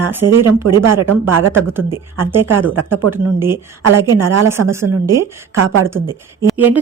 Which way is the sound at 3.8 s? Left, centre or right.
Right.